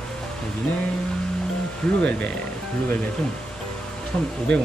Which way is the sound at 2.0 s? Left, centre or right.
Left.